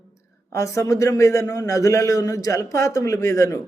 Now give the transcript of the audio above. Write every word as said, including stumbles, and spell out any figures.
ఆ సముద్రం మీదను, నదులలోను, జలపాతముల మీదను.